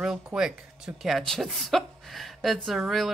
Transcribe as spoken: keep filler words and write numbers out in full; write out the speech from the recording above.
Real quick to catch it. So it's a really